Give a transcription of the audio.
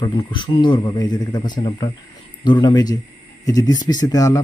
পারবেন খুব সুন্দরভাবে। এই যে দেখতে পাচ্ছেন আপনার, ধরুন আমি এই যে দিস পিসিতে আলাম।